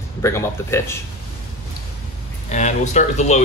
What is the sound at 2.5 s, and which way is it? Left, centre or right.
Speech, left.